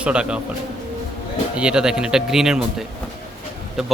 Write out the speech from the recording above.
টাকা অফারে। এই যে এটা দেখেন, এটা গ্রিনের মধ্যে। এটা।